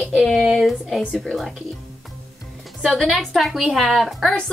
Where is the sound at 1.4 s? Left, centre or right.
Centre.